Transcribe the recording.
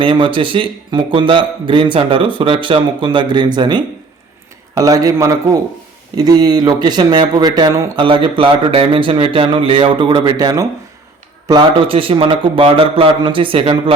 Name వచ్చేసి Mukunda Greens అంటారు, సురక్ష Mukunda Greens అని. అలాగే మనకు ఇది లొకేషన్ మ్యాప్ పెట్టాను, అలాగే ప్లాట్ డైమెన్షన్ పెట్టాను, లేఅవుట్ కూడా పెట్టాను. ప్లాట్ వచ్చేసి మనకు బార్డర్ ప్లాట్ నుంచి సెకండ్ ప్లాట్.